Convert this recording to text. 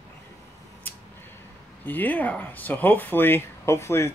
Yeah, so hopefully